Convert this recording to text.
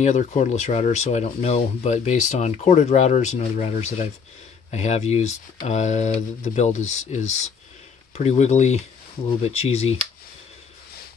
Other cordless routers, so I don't know, but based on corded routers and other routers that I have used, the build is pretty wiggly, a little bit cheesy.